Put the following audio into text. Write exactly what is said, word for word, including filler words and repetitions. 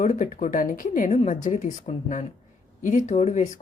తోడు పెట్టుకోవడానికి నేను మజ్జిగ తీసుకుంటున్నాను. ఇది తోడు వేసుకో.